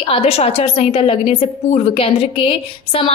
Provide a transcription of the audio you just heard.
आदर्श आचार संहिता लगने से पूर्व केंद्र के